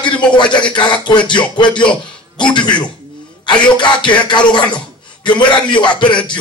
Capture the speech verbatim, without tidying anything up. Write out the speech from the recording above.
Ngiri mũgwanja gĩkaga kwendio kwendio goodwill. Agĩũka akĩhe karũgano, ngĩmwĩra niĩ wa mbere.